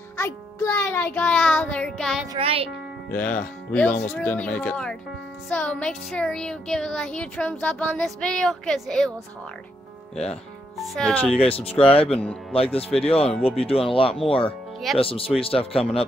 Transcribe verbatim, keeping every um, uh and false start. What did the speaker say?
I'm glad I got out of there, guys, right? Yeah, we It was really almost didn't make it. hard. So make sure you give us a huge thumbs up on this video because it was hard. Yeah. So make sure you guys subscribe and like this video, and we'll be doing a lot more. Yep. Got some sweet stuff coming up.